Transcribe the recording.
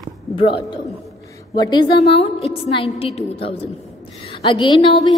Brought down. What is the amount? It's 92,000. Again, now we